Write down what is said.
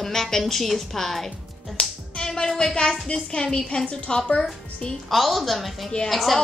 Mac and cheese pie. And by the way, guys, this can be pencil topper. See? All of them, I think. Yeah. Except